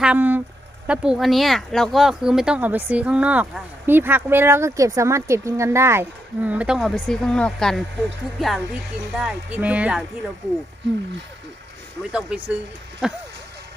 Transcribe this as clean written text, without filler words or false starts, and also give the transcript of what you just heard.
ทำแล้วปลูกอันเนี้ยเราก็คือไม่ต้องออกไปซื้อข้างนอก ใช่ มีผักเวลาเราก็เก็บสามารถเก็บกินกันได้ ไม่ต้องออกไปซื้อข้างนอกกัน ปลูกทุกอย่างที่กินได้ กิน แม่ ทุกอย่างที่เราปลูก อืม ไม่ต้องไปซื้อ